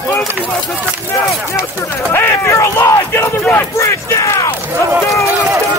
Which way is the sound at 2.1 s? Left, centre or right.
Left.